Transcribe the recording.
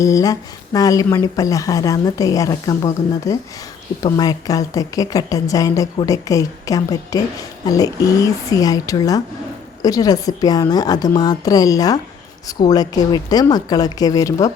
നല്ല 4 മണി പലഹാരമാണ് തയ്യാറാക്കാൻ പോകുന്നത്. ഇപ്പം മഴക്കാലത്തൊക്കെ കട്ടൻ ചായന്റെ കൂടെ കഴിക്കാൻ പറ്റിയ നല്ല ഈസി ആയിട്ടുള്ള ഒരു റെസിപ്പിയാണ്. അത് മാത്രമല്ല, സ്കൂളൊക്കെ വിട്ട് മക്കളൊക്കെ വരുമ്പോൾ.